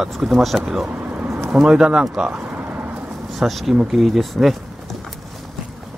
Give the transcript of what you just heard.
作ってましたけど、この枝なんか挿し木向きですね。